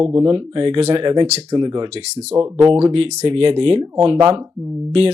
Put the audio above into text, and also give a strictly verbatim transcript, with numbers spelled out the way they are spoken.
Dolgunun e, gözeneklerden çıktığını göreceksiniz. O doğru bir seviye değil. Ondan bir.